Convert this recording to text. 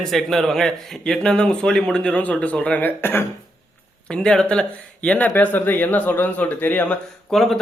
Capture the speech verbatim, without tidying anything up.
எட்டுன்னு வருவாங்க, எட்டுன்னு வந்து உங்க சோலி முடிஞ்சிடும்னு சொல்லிட்டு சொல்றாங்க. இந்த இடத்துல என்ன பேசுறது என்ன சொல்றதுன்னு சொல்லிட்டு தெரியாம குழப்பத்துல.